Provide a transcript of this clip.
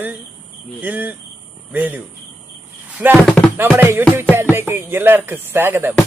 ഇൽ വേലു. നമ്മുടെ യൂട്യൂബ് ചാനലിലേക്ക് എല്ലാവർക്കും സ്വാഗതം.